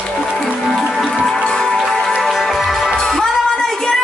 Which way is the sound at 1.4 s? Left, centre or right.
Centre.